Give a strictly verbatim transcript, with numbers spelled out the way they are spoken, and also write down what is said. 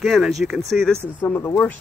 Again, as you can see, this is some of the worst.